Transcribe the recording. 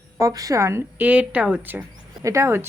Option এটা হচ্ছে।